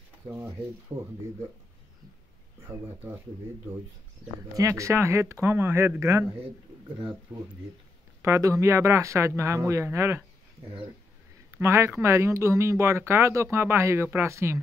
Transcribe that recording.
Só uma rede fornida, aguentasse dormir dois. Tinha que ser uma rede como? Uma rede grande? Uma rede grande, fornida. Pra dormir abraçado, mas a mulher, não era? Era. Mas aí como era? Iam dormir emborcado ou com a barriga pra cima?